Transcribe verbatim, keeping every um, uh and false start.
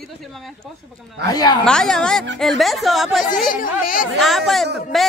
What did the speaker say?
Vaya, vaya, vaya. El beso, ah, pues sí. Ah, pues, beso.